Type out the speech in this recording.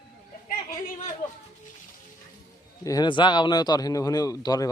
এখানে জায়গা নাই তোর, হেনে হেনে ধরে।